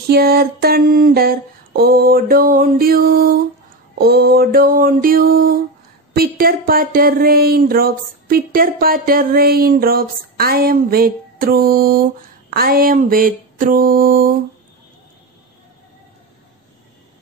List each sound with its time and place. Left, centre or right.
0.1 s speech: right